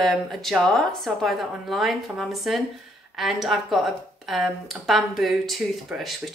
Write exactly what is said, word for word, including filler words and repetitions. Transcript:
Um, a jar, so I buy that online from Amazon, and I've got a, um, a bamboo toothbrush, which